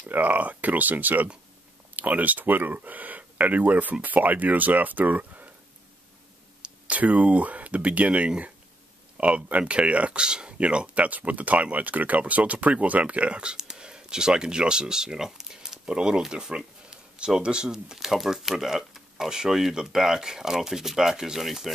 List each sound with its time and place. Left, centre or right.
0.1 s speech: right
6.6 s speech: right
11.1 s speech: right; by 21.7 s centre